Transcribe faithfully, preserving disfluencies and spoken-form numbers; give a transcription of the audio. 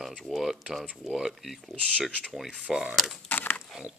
Times what times what equals six twenty-five. I don't